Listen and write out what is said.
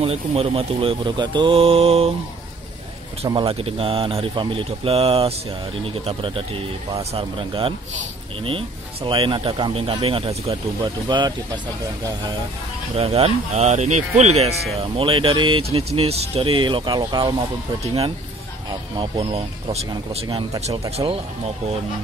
Assalamualaikum warahmatullahi wabarakatuh. Bersama lagi dengan Hari Family 12. Ya, hari ini kita berada di Pasar Mranggen. Ini selain ada kambing-kambing, ada juga domba-domba di Pasar Mranggen. Hari ini full guys ya, mulai dari jenis-jenis dari lokal-lokal maupun breedingan maupun crossingan-crossingan teksel-teksel maupun